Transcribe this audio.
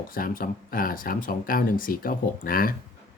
3 2 3 2 9 1 4 9 6 นะ